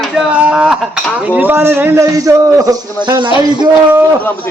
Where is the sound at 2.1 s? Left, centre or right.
Right.